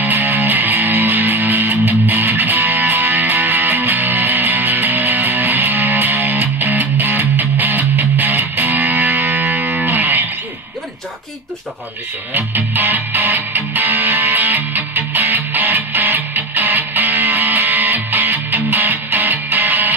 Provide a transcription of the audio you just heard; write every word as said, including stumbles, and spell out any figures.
うん、やっぱりジャキッとした感じですよね。